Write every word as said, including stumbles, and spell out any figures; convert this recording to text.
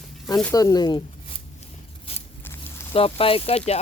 อันต้นหนึ่ง ต่อไปก็จะ